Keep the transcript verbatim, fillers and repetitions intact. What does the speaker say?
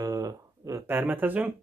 permetezőm.